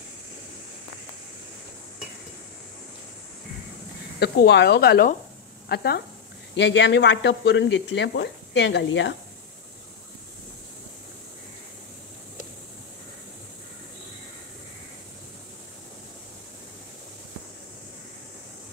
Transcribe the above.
कुवाळो घालो. आतां हें जें आमी वांटप करून घेतलें पळय तें घालया.